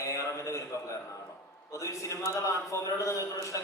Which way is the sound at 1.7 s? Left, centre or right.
Left.